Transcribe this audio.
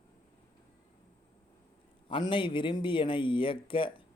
அன்னை விரும்பி என இயக்க.